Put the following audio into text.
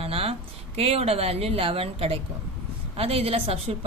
கேயோட value 11 கிடைக்கும். அதை இதில் சப்ஸ்டியூட்.